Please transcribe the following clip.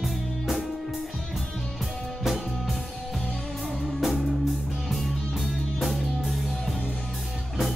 (no speech)